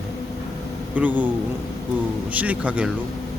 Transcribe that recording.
그리고 그 실리카겔로.